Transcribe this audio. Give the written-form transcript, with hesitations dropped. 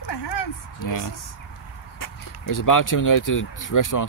My hands. Yeah. There's about 2 minutes to the restaurant.